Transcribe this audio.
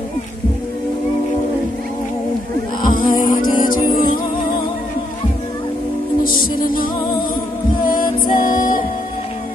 I did you wrong, and I should've known better.